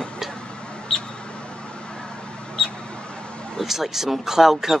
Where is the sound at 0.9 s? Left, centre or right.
Centre.